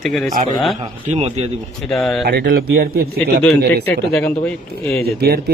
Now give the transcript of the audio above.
থেকে রেস করা। হ্যাঁ, ডিমও দিয়ে দিব। এটা আর এটা হলো বিআরপি। একটু ধরেন, টেকটা একটু দেখান তো ভাই, একটু এই যে। বিআরপি।